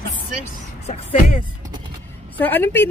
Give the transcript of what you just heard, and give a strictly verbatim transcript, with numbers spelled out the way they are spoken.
Success! Success! So, anong